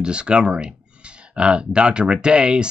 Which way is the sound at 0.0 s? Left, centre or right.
Right.